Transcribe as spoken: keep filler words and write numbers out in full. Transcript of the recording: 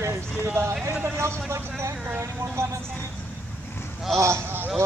Steve, uh, anybody else would like to thank or any more comments? Uh, well.